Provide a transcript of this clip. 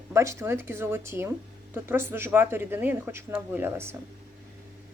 Бачите, вони такі золоті. Тут просто дуже багато рідини, я не хочу, щоб вона вилялася.